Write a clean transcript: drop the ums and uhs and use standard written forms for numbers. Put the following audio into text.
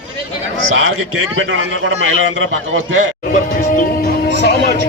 సార్కి కేక్ పెట్టిన అందరూ కూడా మహిళలందరూ పక్కకు వస్తే నిర్వర్తిస్తూ సామాజిక.